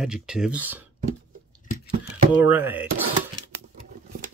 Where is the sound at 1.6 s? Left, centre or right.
Left.